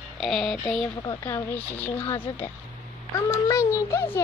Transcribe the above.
É, daí eu vou colocar o vestidinho rosa dela. A mamãe não tá.